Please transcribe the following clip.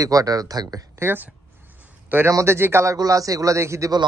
Quarter থাকবে, ঠিক আছে? তো এটার মধ্যে যে কালারগুলো আছে এগুলো দেখিয়ে দিব।